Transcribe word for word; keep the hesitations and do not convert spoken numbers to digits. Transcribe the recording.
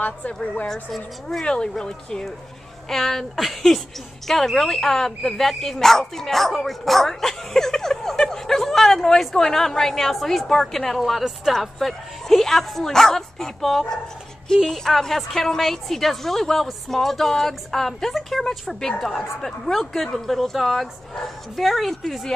Everywhere, so he's really, really cute. And he's got a really, uh, the vet gave him a healthy medical report. There's a lot of noise going on right now, so he's barking at a lot of stuff, but he absolutely loves people. He um, has kennel mates. He does really well with small dogs. Um, doesn't care much for big dogs, but real good with little dogs. Very enthusiastic.